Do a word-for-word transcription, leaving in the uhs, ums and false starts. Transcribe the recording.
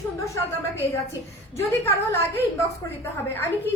সুন্দর শালটা আমরা পেয়ে যাচ্ছি। যদি কারো লাগে, ইনবক্স করে দিতে হবে। আমি কি।